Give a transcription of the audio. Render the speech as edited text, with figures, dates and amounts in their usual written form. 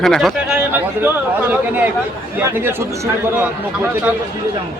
এখন? আমাদের এখানে ইয়া থেকে শুরু করে 90 থেকে।